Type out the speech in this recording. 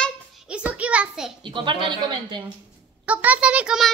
Y suscríbanse. Y compartan y comenten. Compartan y comenten.